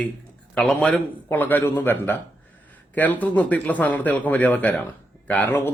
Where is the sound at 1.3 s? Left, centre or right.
Left.